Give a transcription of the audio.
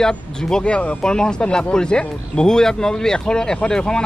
ইয়াত যুৱকে কৰ্মসংস্থান লাভ কৰিছে। বহু ইয়াত মই ভাবি 100-150মান।